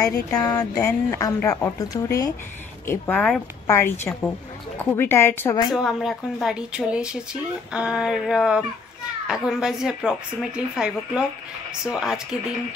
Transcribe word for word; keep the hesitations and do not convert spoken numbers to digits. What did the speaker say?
বাইরেটা। দেন আমরা অটো ধরে এবার বাড়ি যাব। খুবই টায়ার্ড সবাই। তো আমরা এখন বাড়ি চলে এসেছি আর এখন বাজে approximately five o'clock. So আজকে দিন।